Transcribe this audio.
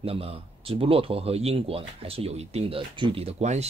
那么直布罗陀和英国呢，还是有一定的距离的关系。